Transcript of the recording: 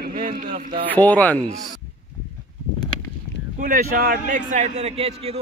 مین طرف دا. 4 runs. ښکلی shot, leg side ته کیچ کېدو.